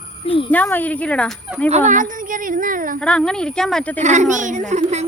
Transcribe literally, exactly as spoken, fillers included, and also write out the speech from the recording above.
ഞാൻ ഇരിക്കില്ലടാ, നീ പോ. കയറി ഇരുന്നാണല്ലോ. എടാ, അങ്ങനെ ഇരിക്കാൻ പറ്റത്തില്ല എന്ന് പറഞ്ഞില്ലേ?